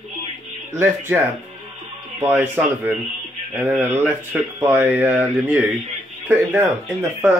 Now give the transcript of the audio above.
Left jab by Sullivan and then a left hook by Lemieux put him down in the first.